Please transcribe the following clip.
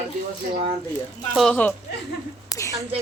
दिवस निवांत या. हो हो. आमच्या.